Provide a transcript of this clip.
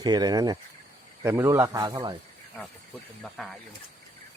เคเลยนะเนี่ย แต่ไม่รู้ราคาเท่าไหร่ ผมพูดเป็นมาหาอยู่นะ